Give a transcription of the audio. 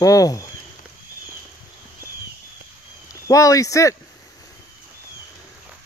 Boy. Wally, sit.